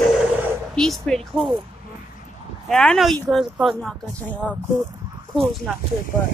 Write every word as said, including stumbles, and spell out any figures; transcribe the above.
He's pretty cool. And I know you guys are probably not gonna say, oh, cool, cool's not good, but.